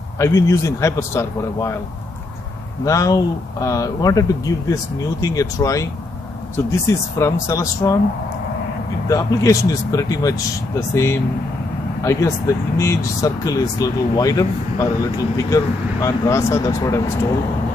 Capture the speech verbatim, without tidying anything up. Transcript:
I've been using Hyperstar for a while. Now, I uh, wanted to give this new thing a try. So this is from Celestron. The application is pretty much the same. I guess the image circle is a little wider or a little bigger on Rasa, that's what I was told.